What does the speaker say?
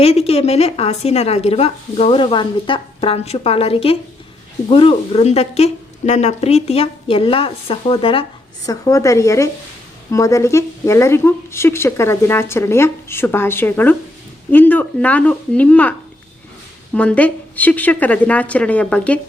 ವೇದಿಕೆಯ ಮೇಲೆ ಆಸೀನರಾಗಿರುವ ಗೌರವಾನ್ವಿತ ಪ್ರಾಂಶುಪಾಲರಿಗೆ, ಗುರು ವೃಂದಕ್ಕೆ, ನನ್ನ ಪ್ರೀತಿಯ ಎಲ್ಲ ಸಹೋದರ ಸಹೋದರಿಯರೇ, ಮೊದಲಿಗೆ ಎಲ್ಲರಿಗೂ ಶಿಕ್ಷಕರ ದಿನಾಚರಣೆಯ ಶುಭಾಶಯಗಳು. ಇಂದು ನಾನು ನಿಮ್ಮ ಮುಂದೆ ಶಿಕ್ಷಕರ ದಿನಾಚರಣೆಯ ಬಗ್ಗೆ.